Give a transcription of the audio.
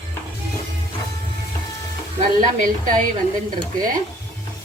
நல்லா மெல்ட் ஆகி வந்துட்டுருக்கு.